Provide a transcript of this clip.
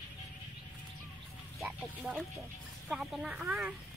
ចាក់ទឹកដូងកាតណាអស់។